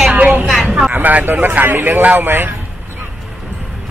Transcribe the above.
รวมกัน ถามอะไรต้นมะขามมีเรื่องเล่าไหม?